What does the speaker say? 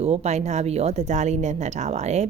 ကိုပိုင်းထားပြီးတော့သကြားလေးနဲ့နှပ်ထားပါတယ်။